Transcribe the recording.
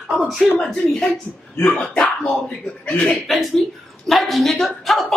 I'm gonna treat him like Jimmy hates you. Yeah. I'm a dot mall nigga. They can't bench me. Nike nigga. How the fuck?